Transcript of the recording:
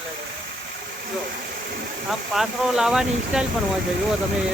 જો આમ પાથરો લાવવાની સ્ટાઇલ પણ હોય છે. જુઓ તમે.